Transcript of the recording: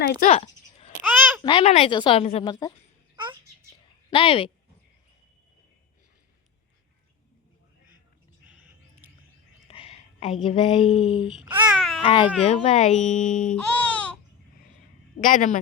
म्हणायचं नाही, म्हणायचं स्वामी समर्थ नाही वे. अग बाई, अग बाई, गाणं म्हण.